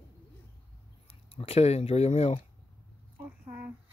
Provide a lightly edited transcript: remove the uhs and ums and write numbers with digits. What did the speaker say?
Okay, enjoy your meal. Okay.